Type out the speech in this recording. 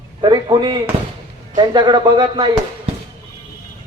तरी कुणी त्यांच्याकडे बघत नाहीये.